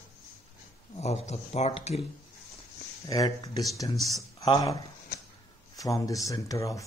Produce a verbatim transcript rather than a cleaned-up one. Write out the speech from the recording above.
of the particle at distance r from the center of.